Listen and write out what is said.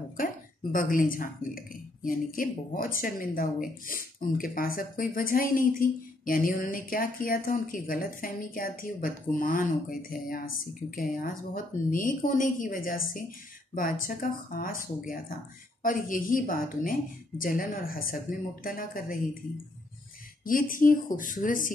होकर बगलें झांकने लगे, यानी कि बहुत शर्मिंदा हुए। उनके पास अब कोई वजह ही नहीं थी। यानी उन्होंने क्या किया था, उनकी गलत फहमी क्या थी, वो बदगुमान हो गए थे अयाज से, क्योंकि अयाज बहुत नेक होने की वजह से बादशाह का ख़ास हो गया था और यही बात उन्हें जलन और हसद में मुब्तला कर रही थी। ये थी खूबसूरत सी।